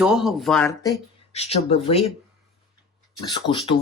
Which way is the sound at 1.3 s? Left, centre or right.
Left.